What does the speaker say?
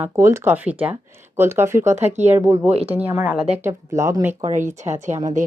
Cold কফিটা। Cold কফির কথা কি আর বলবো, এটা নিয়ে আমার আলাদা একটা ব্লগ মেক করার ইচ্ছা আছে। আমাদের।